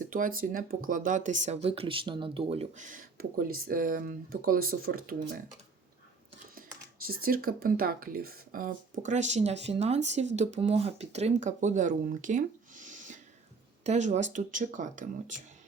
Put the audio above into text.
Ситуацію, не покладатися виключно на долю по колесу фортуни. Шестірка пентаклів. Покращення фінансів, допомога, підтримка, подарунки. Теж вас тут чекатимуть.